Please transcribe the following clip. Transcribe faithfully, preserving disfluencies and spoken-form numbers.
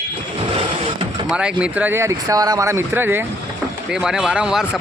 મારા એક મિત્ર છે, આ રિક્ષાવાળા મારા મિત્ર છે, તે મને વારંવાર.